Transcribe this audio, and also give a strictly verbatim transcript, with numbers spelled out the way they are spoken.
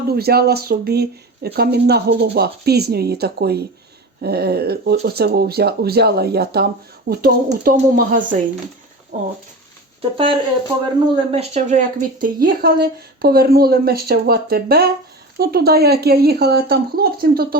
Взяла собі камінна голова, пізньої такої. Е, о- Оце во взя- взяла я там у тому, у тому магазині. От. Тепер е, повернули ми ще вже, як відти їхали, повернули ми ще в А Т Б. Ну, туди, як я їхала там хлопцям, то, то.